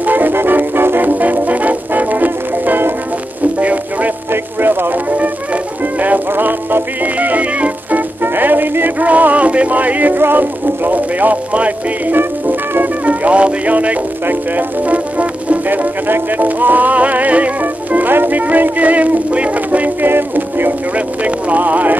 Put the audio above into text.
Futuristic rhythm, never on the beat. Any new drum in my eardrum blows me off my feet. You're the unexpected, disconnected time. Let me drink in, sleep and think in futuristic rhyme.